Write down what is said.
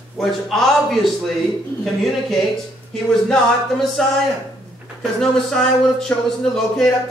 Which obviously communicates he was not the Messiah. Because no Messiah would have chosen to locate up